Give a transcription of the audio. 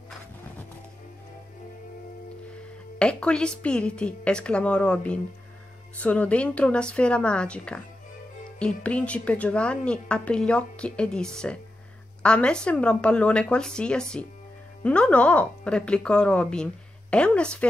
Ecco gli spiriti, esclamò Robin. Sono dentro una sfera magica. Il principe Giovanni aprì gli occhi e disse: A me sembra un pallone qualsiasi. No, no, replicò Robin, è una sfera.